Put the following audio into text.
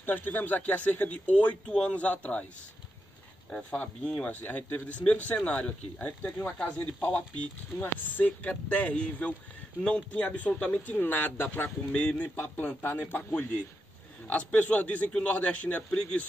Nós estivemos aqui há cerca de 8 anos atrás. Fabinho, assim, a gente teve desse mesmo cenário aqui. A gente tem aqui uma casinha de pau a pique, uma seca terrível, não tinha absolutamente nada para comer, nem para plantar, nem para colher. As pessoas dizem que o nordestino é preguiçoso.